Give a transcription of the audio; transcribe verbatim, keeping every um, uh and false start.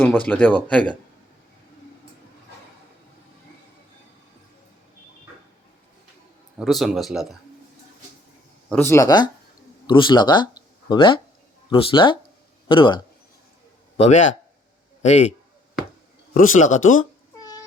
बसला ते बघ, आहे का? रुसून बसला आता. रुसला का? रुसला का बब्या? रुसला? अरे बाळा बब्या, ए रुसला का तू?